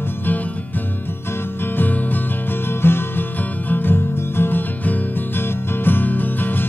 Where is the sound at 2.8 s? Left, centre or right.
Left.